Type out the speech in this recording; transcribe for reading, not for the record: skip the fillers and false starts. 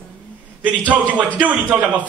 Then he told you what to do, and he told you, I'm going to